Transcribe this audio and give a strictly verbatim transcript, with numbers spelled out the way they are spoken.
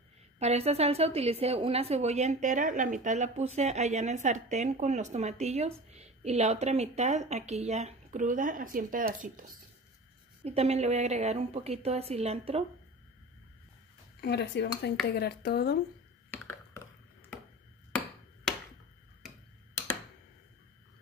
Para esta salsa utilicé una cebolla entera, la mitad la puse allá en el sartén con los tomatillos y la otra mitad aquí ya cruda, así en pedacitos. Y también le voy a agregar un poquito de cilantro. Ahora sí vamos a integrar todo.